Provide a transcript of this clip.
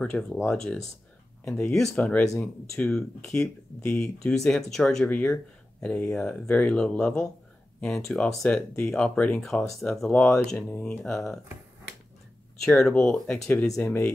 Lodges. And they use fundraising to keep the dues they have to charge every year at a very low level and to offset the operating cost of the lodge and any charitable activities they may